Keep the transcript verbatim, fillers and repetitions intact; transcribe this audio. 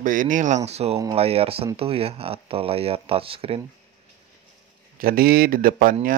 B ini langsung layar sentuh ya, atau layar touchscreen. Jadi di depannya